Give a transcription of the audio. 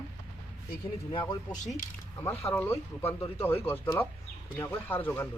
এইখিনি ধুনীয়াকৈ পচি আমাৰ সাৰলৈ ৰূপান্তৰিত হৈ গছডালক ধুনীয়াকৈ সাৰ যোগান ধৰিব।